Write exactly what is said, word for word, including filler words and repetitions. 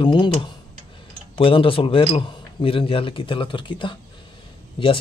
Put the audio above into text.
Mundo puedan resolverlo. Miren, ya le quité la tuerquita. Ya se